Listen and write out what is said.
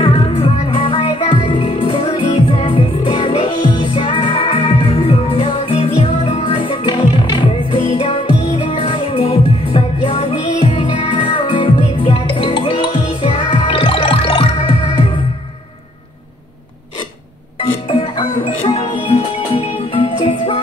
What have I done to deserve this damnation? Who knows if you're the one to blame? 'Cause we don't even know your name. But you're here now and we've got temptation. We're only playing, just one.